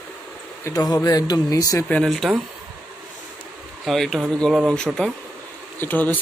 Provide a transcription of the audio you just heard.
এটা হবে একদম নিচে প্যানেলটা, আর এটা হবে গলার অংশটা, এটা হবে।